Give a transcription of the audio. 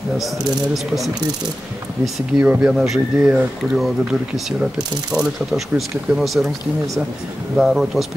Nes treneris pasikeitė, įsigijo vieną žaidėją, kurio vidurkis yra apie 15 taškų, jis kiekvienose rungtynėse daro tuos.